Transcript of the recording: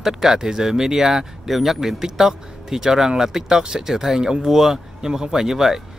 Tất cả thế giới media đều nhắc đến TikTok thì cho rằng là TikTok sẽ trở thành ông vua, nhưng mà không phải như vậy.